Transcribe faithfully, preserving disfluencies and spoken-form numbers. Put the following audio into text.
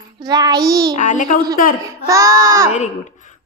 राई. आले का उत्तर? हो. Very good.